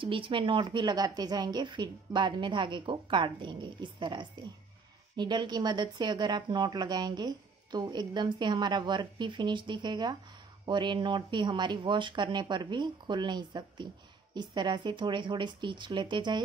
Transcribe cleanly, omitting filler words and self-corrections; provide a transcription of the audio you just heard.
बीच में नॉट भी लगाते जाएंगे, फिर बाद में धागे को काट देंगे। इस तरह से नीडल की मदद से अगर आप नॉट लगाएंगे तो एकदम से हमारा वर्क भी फिनिश दिखेगा और ये नॉट भी हमारी वॉश करने पर भी खुल नहीं सकती। इस तरह से थोड़े थोड़े स्टिच लेते जाइए।